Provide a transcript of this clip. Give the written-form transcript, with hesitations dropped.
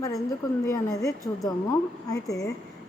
మరి ఎందుకు ఉంది అనేది చూద్దాము. అయితే.